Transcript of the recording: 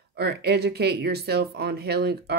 Or educate yourself on healing.